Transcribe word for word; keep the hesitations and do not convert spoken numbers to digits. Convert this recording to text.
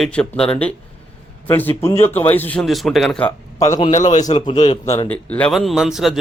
Rate చెప్తున్నారండి. Friends, ఈ పుంజు యొక్క వయసు విషయం తీసుకుంటే కనుక పదకొండు నెలల వయసులో పుంజు చెప్తున్నారండి. లెవెన్ మంత్స్గా.